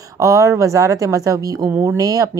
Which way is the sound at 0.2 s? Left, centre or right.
Centre.